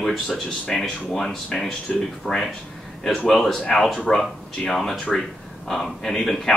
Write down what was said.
Such as Spanish 1, Spanish 2, French, as well as algebra, geometry, and even